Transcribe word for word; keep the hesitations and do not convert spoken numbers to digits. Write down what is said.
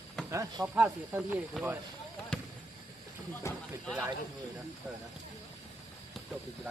ฮะ เขาพลาดเสียทั้งที่เลย ปิดไปไลฟ์ทุกมือนะเออนะ จบปิดไป